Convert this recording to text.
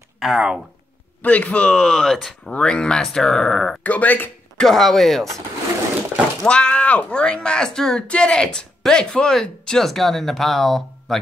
Ow. Bigfoot! Ringmaster! Go big, go Hot Wheels! Wow! Ringmaster did it! Bigfoot just got in the pile.